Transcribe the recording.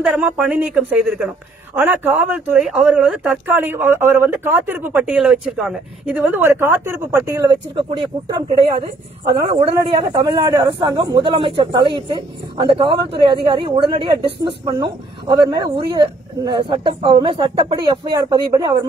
நிரந்தரமா பணி நீக்கம் செய்திருக்கணும். ஆனா காவல்துறை அவர்கள் வந்து தற்காலிக அவரை வந்து காத்திருப்பு பட்டியலில் வச்சிருக்காங்க. இது வந்து ஒரு காத்திருப்பு பட்டியலில் வச்சிருக்கக்கூடிய குற்றம் கிடையாது. அதனால உடனடியாக தமிழ்நாடு அரசாங்கம், முதலமைச்சர் தலையிட்டு அந்த காவல்துறை அதிகாரி உடனடியாக டிஸ்மிஸ் பண்ணும். அவர் மேல உரிய சட்டம், அவர் மேல சட்டப்படி எஃப்ஐஆர் பதிவு பண்ணி அவர்.